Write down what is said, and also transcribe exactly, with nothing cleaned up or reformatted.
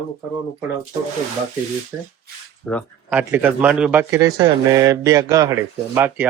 કરવાનું પણ હવે થોડુંક જ બાકી રહ્યું છે. જો, આટલી જ માંડવી બાકી રહેશે અને બે ગાંહડી છે બાકી.